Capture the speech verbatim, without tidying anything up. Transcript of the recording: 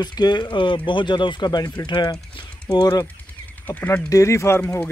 उसके बहुत ज़्यादा उसका बेनिफिट है। और अपना डेयरी फार्म हो।